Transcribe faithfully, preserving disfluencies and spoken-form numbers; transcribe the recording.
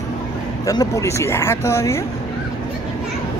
Dando publicidad todavía.